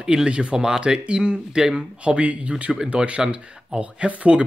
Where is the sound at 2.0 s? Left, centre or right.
Right.